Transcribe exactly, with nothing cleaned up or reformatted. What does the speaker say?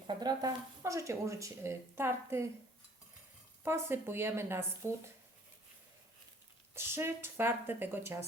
Kwadrata. Możecie użyć tarty. Posypujemy na spód trzy czwarte tego ciasta.